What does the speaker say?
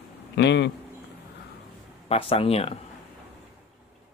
Ini pasangnya.